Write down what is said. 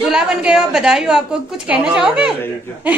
दूल्हा बन गए हो आप, बधाई हो आपको। कुछ कहना चाहोगे?